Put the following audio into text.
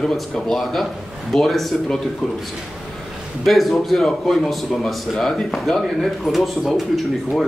Hrvatska vlada bore se protiv korupcije. Bez obzira o kojim osobama se radi, da li je netko od osoba uključenih u ovaj